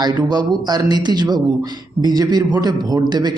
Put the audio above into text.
নাইডুবাবু আর নীতিশবাবু বিজেপির ভোটে ভোট দেবে।